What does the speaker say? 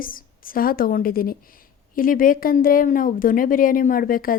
ಸಹ ತೊಗೊಂಡಿದ್ದೀನಿ. ಇಲ್ಲಿ ಬೇಕಂದರೆ ನಾವು ದೊನ್ನೆ ಬಿರಿಯಾನಿ ಮಾಡಬೇಕಾದ್ರೆ.